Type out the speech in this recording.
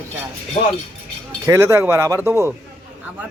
বল। খেলে তো একবার, আবার দেবো। আবার।